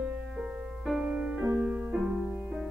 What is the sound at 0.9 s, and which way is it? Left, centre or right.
Music, right.